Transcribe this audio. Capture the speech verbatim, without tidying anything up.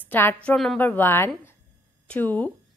Start from number one, two,